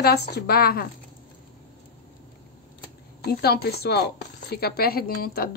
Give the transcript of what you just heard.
Traço de barra. Então, pessoal, fica a pergunta.